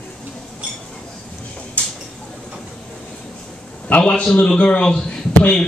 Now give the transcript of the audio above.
I watch a little girl playing.